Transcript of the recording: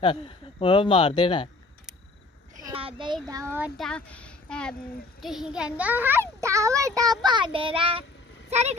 ओह् मारदे न। एड्डा बड्डा, तुसीं कैंह्दे ओ, एड्डा बड्डा बार्डर ऐ। साढ़े।